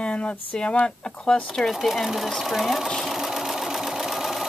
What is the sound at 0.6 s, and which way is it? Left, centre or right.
Speech, left.